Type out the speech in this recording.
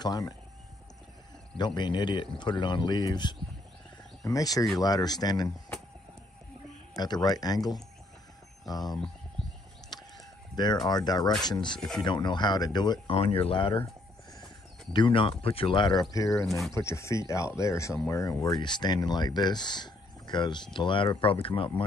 Climb it. Don't be an idiot and put it on leaves. And make sure your ladder's standing at the right angle. There are directions if you don't know how to do it on your ladder. Do not put your ladder up here and then put your feet out there somewhere and where you're standing like this, because the ladder will probably come out.